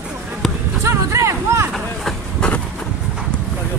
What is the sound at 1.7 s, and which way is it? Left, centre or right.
Vehicle, centre.